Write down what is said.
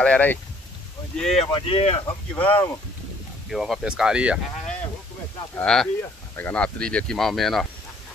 Galera aí. Bom dia, bom dia. Vamos que vamos. Aqui vamos pra pescaria. É, vamos começar a pescaria. É, pegando uma trilha aqui mais ou menos, ó.